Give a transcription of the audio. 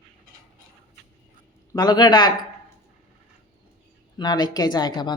ভালো করে ডাক না, রেখে যায় খাবার।